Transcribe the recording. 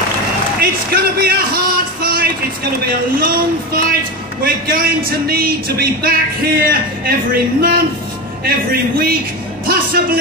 It's going to be a hard fight, it's going to be a long fight. We're going to need to be back here every month, every week, possibly.